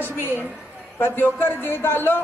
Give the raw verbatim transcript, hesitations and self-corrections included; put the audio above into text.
లక్ష్మి ప్రతి ఒక్కరి జీవితాల్లో.